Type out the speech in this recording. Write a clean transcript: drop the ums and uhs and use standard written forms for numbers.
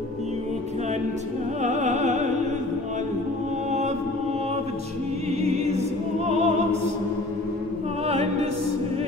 You can tell the love of Jesus and say.